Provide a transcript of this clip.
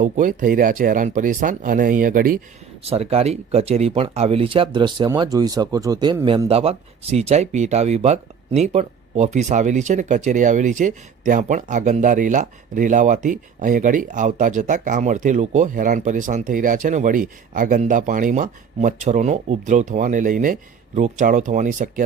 કોઈ થઈ રહ્યા છે હેરાન પરેશાન. અને અહીંયા ઘડી સરકારી કચેરી પણ આવેલી છે. આપ દ્રશ્યમાં જોઈ શકો છો તે મહેમદાવાદ સિંચાઈ પેટા વિભાગની પણ ઓફિસ આવેલી છે અને કચેરી આવેલી છે. ત્યાં પણ આ ગંદા રેલાવાથી અહીંયા ઘડી આવતા જતા કામ અર્થે લોકો હેરાન પરેશાન થઈ રહ્યા છે અને વળી આ ગંદા પાણીમાં મચ્છરોનો ઉપદ્રવ થવાને લઈને રોગચાળો થવાની શક્યતા.